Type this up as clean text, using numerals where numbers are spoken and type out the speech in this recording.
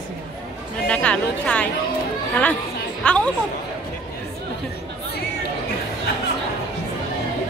นั่นนะคะลูกชาย กำลังเอ้า